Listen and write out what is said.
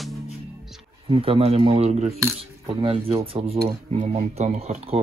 На канале Malware Graffiti. Погнали делать обзор на Монтану Хардкор.